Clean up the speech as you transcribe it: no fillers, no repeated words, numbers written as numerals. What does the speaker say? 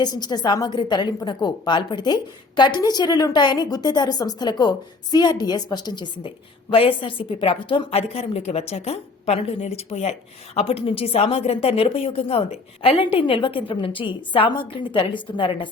ఉద్దేశించిన సామాగ్రి తరలింపునకు పాల్పడితే కఠిన చర్యలుంటాయని గుత్తేదారు సంస్థలకు సీఆర్డీఏ స్పష్టం చేసింది. వైఎస్సార్సీపీ ప్రభుత్వం అధికారంలోకి వచ్చాక పనులు నిలిచిపోయాయి. అప్పటి నుంచి సామాగ్రి అంతా నిరుపయోగంగా ఉంది. ఎల్ఎన్టీ నిల్వ కేంద్రం నుంచి సామాగ్రిని తరలిస్తున్నారన్న.